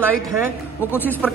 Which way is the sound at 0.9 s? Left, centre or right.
Centre.